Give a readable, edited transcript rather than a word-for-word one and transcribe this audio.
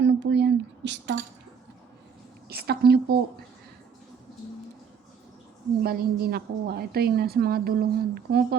Ano po yan? Stock. Stock nyo po. Bali, hindi nakuha. Ito yung nasa mga duluhan. Kung